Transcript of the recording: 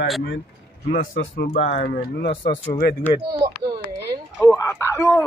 Man. Nou nan sans nou bagay, man. Nou nan sans nou rèd, rèd. Pou mòt nou, man. Oh, apa, yo.